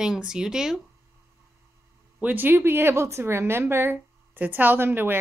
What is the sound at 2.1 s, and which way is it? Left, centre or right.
A woman's voice, right.